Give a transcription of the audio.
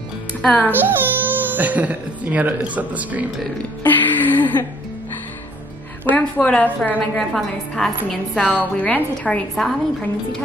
You gotta, it's at the screen, baby. We're in Florida for my grandfather's passing, and so we ran to Target because I don't have any pregnancy tests.